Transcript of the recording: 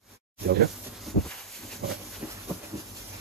Here.